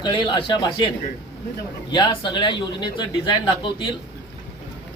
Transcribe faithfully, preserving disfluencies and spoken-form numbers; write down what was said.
कळेल अशा भाषेत या सगळ्या योजनेचं डिझाईन दाखवतील.